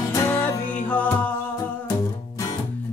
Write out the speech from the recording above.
Heavy heart.